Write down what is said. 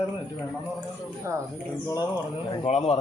ഇത് വേണ്ടെന്ന് പറഞ്ഞു. ഇറങ്ങിക്കോളാന്ന് പറഞ്ഞു. ഇറങ്ങിക്കോളാന്ന്.